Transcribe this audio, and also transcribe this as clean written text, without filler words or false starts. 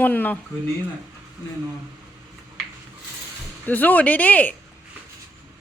นเนาะ คืนนี้แหละแน่นอน สู้ๆดีดี。